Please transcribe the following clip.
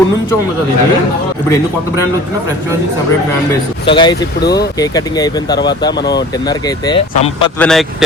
నుంచో ఉంది కదా ఇది. ఇప్పుడు ఎన్ని కొత్త బ్రాండ్లు వచ్చినా fresh choice separate fan base. So guys, ఇప్పుడు కేక్ కటింగ్ అయిపోయిన తర్వాత మనం డిన్నర్ కి అయితే సంపత్ వినాయక్.